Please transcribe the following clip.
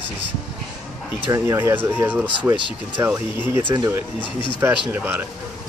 He turned, you know, he has a little switch. You can tell he gets into it. He's passionate about it.